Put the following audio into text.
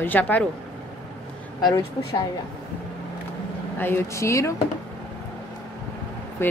Já parou. Parou de puxar já. Aí eu tiro.